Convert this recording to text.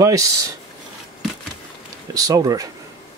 Place. Let's solder it.